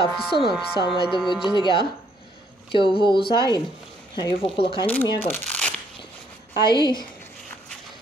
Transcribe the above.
Tá funcionando, pessoal, mas eu vou desligar, que eu vou usar ele. Aí eu vou colocar em mim agora. Aí.